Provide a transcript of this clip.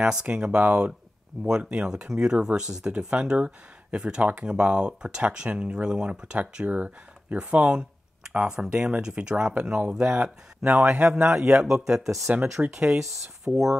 Asking about what, you know, the commuter versus the Defender. If you're talking about protection and you really want to protect your phone from damage if you drop it and all of that. Now, I have not yet looked at the Symmetry case for